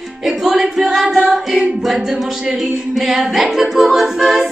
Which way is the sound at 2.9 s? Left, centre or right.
Centre.